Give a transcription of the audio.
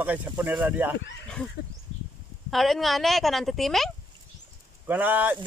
Kay sa puneraria. Harin nga ne, kanan titimeng? Kana.